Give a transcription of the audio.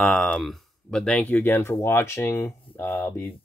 But thank you again for watching. I'll be